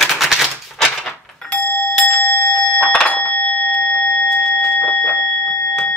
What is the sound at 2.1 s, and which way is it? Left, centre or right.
Bell, left.